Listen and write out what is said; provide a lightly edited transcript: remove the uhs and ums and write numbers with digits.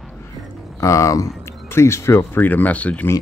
Please feel free to message me.